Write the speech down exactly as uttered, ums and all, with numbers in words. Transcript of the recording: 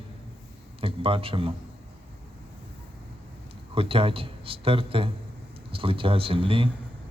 Як бачимо, хотять стерти з лиця землі.